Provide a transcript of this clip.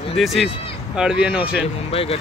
This is Arabian Ocean. Mumbai.